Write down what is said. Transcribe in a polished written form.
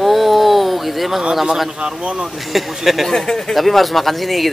Oh, gitu ya Mas, mengutamakan. Sarwono dibungkusin mulu. Tapi harus makan sini gitu.